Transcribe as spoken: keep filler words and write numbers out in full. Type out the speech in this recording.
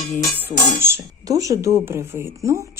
Суміші. Дуже добре видно.